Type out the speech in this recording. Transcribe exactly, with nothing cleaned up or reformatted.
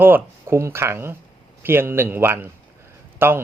ทษคุมขังเพียงหนึ่งวัน ต้อง